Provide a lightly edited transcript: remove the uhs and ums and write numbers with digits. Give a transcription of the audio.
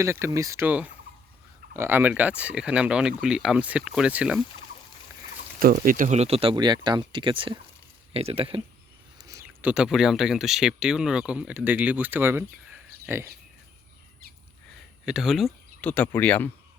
একটা মিশ্র আমের গাছ, এখানে আমরা অনেকগুলি আম সেট করেছিলাম। তো এটা হলো তোতাপুরি একটা আম টিকেছে। এই যে দেখেন, তোতাপুরি আমটা কিন্তু শেপটাই অন্যরকম, এটা দেখলেই বুঝতে পারবেন। এই এটা হলো তোতাপুরি আম।